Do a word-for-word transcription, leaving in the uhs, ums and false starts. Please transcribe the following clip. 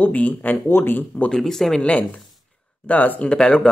O B and O D both will be same in length. Thus, in the parallelogram,